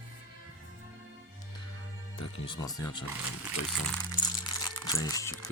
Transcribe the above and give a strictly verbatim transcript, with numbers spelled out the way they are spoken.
Takim wzmacniaczem. No, tutaj są części, które